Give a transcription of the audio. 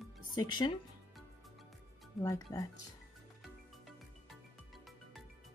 section like that.